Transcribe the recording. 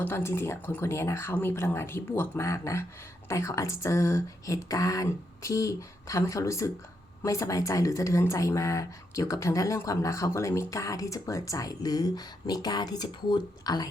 ตอนจริงๆอ่ะคนคนนี้นะเขามีพลังงานที่บวกมากนะ แต่เขาอาจจะเจอเหตุการณ์ที่ทำให้เขารู้สึกไม่สบายใจหรือสะเทือนใจมา เกี่ยวกับทางด้านเรื่องความรักเขาก็เลยไม่กล้าที่จะเปิดใจหรือไม่กล้าที่จะพูดอะไร